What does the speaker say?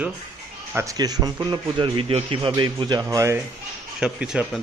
আজকে সম্পূর্ণ পূজার ভিডিও, কিভাবে এই পূজা হয় সব কিছু আপনাদের।